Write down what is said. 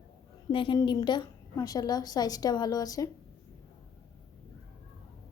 দেখেন ডিমটা মাশাআল্লাহ সাইজটা ভালো আছে।